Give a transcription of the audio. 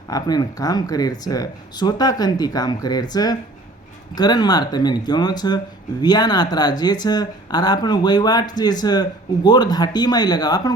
आपणेन काम करेर छ, स्वतः कंती काम करेर छ। करन मार तमेन केणो छ, वियान अतरा जे छ, अर आपण वहिवाट जे छ, उ गोर धाटी माई लगाव। आपण।